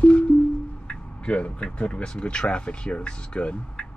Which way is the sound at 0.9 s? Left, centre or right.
Left.